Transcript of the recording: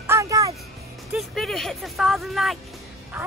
And guys, this video hits 1,000 likes.